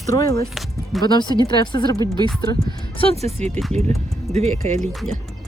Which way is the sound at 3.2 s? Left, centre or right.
Right.